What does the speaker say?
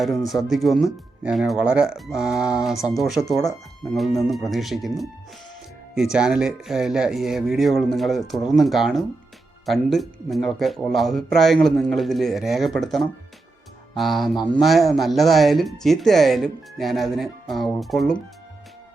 ഒന്ന് ശ്രദ്ധിക്കുമെന്ന് ഞാൻ വളരെ സന്തോഷത്തോടെ നിങ്ങളിൽ നിന്നും പ്രതീക്ഷിക്കുന്നു. ഈ ചാനലിലെ ഈ വീഡിയോകൾ നിങ്ങൾ തുടർന്നും കാണും. കണ്ട് നിങ്ങൾക്ക് ഉള്ള അഭിപ്രായങ്ങൾ നിങ്ങളിതിൽ രേഖപ്പെടുത്തണം. നല്ലതായാലും ചീത്തയായാലും ഞാനതിനെ ഉൾക്കൊള്ളും.